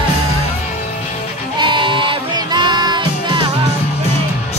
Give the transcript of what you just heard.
Every night.